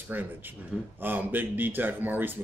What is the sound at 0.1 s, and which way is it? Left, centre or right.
Speech, right.